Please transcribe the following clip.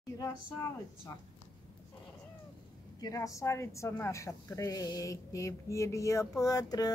Красавица. Красавица наша. Клеопатра.